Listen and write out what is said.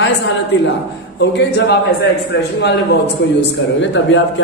काय झालं तिला? ओके, जब आप ऐसे एक्सप्रेशन वाले वर्ड्स को यूज करोगे तभी आप क्या